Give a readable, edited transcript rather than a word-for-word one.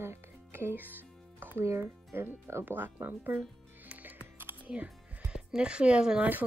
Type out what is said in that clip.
Back case, clear, and a black bumper. Yeah. Next we have an iPhone.